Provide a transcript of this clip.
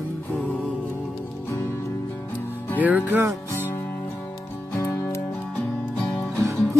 Here it comes.